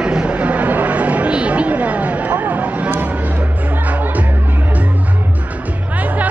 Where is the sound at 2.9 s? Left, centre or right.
Right.